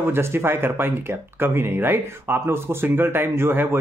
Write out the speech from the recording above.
वो जस्टिफाई कर पाएंगे क्या? कभी नहीं, राइट। आपने उसको सिंगल टाइम जो है वो।